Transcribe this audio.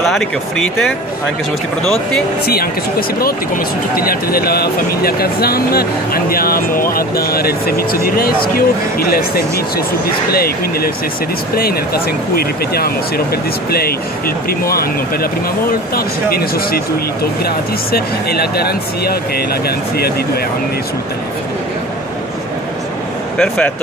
Che offrite anche su questi prodotti? Sì, anche su questi prodotti, come su tutti gli altri della famiglia Kazam, andiamo a dare il servizio di rescue, il servizio sul display, quindi le stesse display, nel caso in cui, ripetiamo, si rompe il display il primo anno per la prima volta, viene sostituito gratis, e la garanzia, che è la garanzia di 2 anni sul telefono. Perfetto.